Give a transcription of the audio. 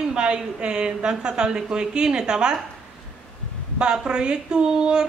Bai, dantza taldekoekin, eta bar, proiektu.